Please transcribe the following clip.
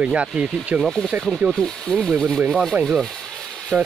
Bưởi nhạt thì thị trường nó cũng sẽ không tiêu thụ, những bưởi vườn bưởi ngon có ảnh hưởng. Cho.